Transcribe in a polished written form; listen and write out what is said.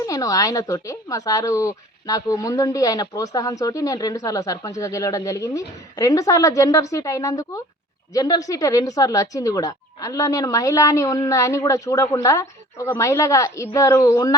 నేను ఆయనతోటి, మా సారు నాకు ముందుండి ఆయన ప్రోత్సాహంతో నేను 2 సార్లు సర్పంచ్గా గెలవడం జరిగింది. 2 సార్లు జనరల్ సీట్ అయినందుకు జనరల్ సీటే 2 సార్లు వచ్చింది కూడా. అందులో నేను మహిళ అని ఉన్న అని కూడా చూడకుండా ఒక మహిళగా ఇద్దరు ఉన్న.